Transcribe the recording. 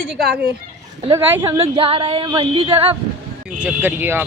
आगे। Hello guys, हम लोग जा रहे हैं मंदिर तरफ। चेक करिए आप।